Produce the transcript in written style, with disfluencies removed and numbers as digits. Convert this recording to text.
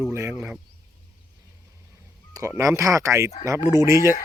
ดูแล้งนะครับ ก็น้ำท่าไก่นะครับฤดูนี้จะ